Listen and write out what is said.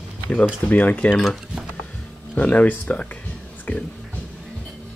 He loves to be on camera. Oh, now he's stuck. It's good.